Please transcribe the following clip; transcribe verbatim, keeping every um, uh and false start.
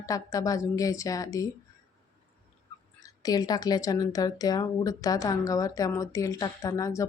टाकता भाजून घ्यायच्या आधी. तेल टाकल्याच्या नंतर त्या उडतात अंगावर, त्यामुळे तेल टाकताना जप.